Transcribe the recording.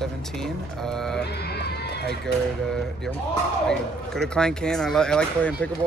17. I go to Klein Cain. I like playing pickleball.